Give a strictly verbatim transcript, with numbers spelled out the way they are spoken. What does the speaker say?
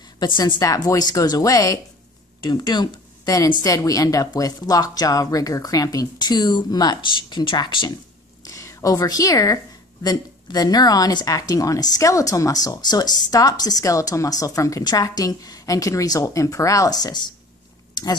But since that voice goes away, doomp, doomp, then instead we end up with lockjaw, rigor, cramping, too much contraction. Over here, the, the neuron is acting on a skeletal muscle, so it stops the skeletal muscle from contracting and can result in paralysis. As